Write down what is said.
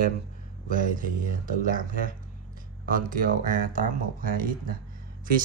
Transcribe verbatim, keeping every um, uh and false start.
Em về thì tự làm ha. Onkyo A tám một hai X nè. Phía.